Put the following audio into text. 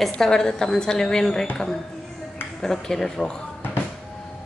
Esta verde también salió bien rica, pero quiere roja.